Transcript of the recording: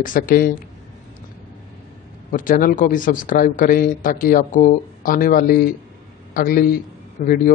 सकें और चैनल को भी सब्सक्राइब करें ताकि आपको आने वाली अगली वीडियो।